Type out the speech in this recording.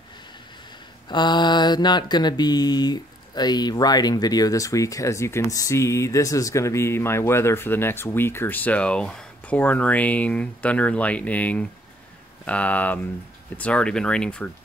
Not gonna be a riding video this week. As you can see, this is gonna be my weather for the next week or so. Pouring rain, thunder and lightning. It's already been raining for